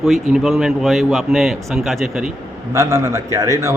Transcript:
કોઈ ઇન્વોલ્વમેન્ટ હોય એવું આપને શંકા છે ખરી? ના ના ના ના, ક્યારેય ના.